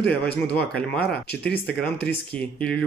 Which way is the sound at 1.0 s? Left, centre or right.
Left.